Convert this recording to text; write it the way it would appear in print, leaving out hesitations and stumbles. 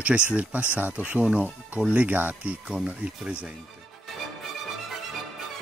Processi del passato sono collegati con il presente.